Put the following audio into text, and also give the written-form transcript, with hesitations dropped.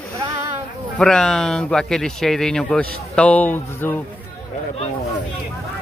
Frango, aquele cheirinho gostoso. É bom, é.